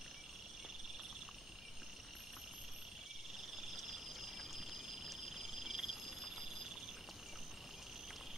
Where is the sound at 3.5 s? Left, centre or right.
Centre.